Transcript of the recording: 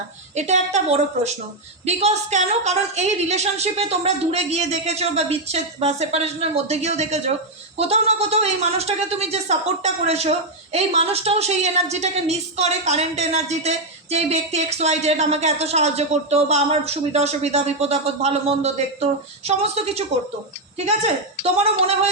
এটা একটা বড় প্রশ্ন। Because কেন? কারণ এই রিলেশনশিপে তোমরা দূরে গিয়ে দেখেছো বা বিচ্ছেদ বা সেপারেশনের মধ্যে গিয়েও দেখেছো, কোথাও না কোথাও এই মানুষটাকে তুমি যে সাপোর্টটা করেছো, এই মানুষটাও সেই এনার্জিটাকে মিস করে কারেন্ট এনার্জিতে, যে এই ব্যক্তি XYZ আমাকে এত সাহায্য করতো বা আমার সুবিধা অসুবিধা, বিপদ আপদ, ভালো মন্দ দেখতো, সমস্ত কিছু করতো, ঠিক আছে? তোমারও মনে হয়।